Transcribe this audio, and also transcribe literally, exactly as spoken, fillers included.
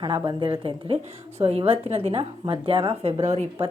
ಹಣ ಬಂದಿರುತ್ತೆ ಅಂತೇಳಿ. ಸೊ ಇವತ್ತಿನ ದಿನ ಮಧ್ಯಾಹ್ನ ಫೆಬ್ರವರಿ ಇಪ್ಪತ್ತು.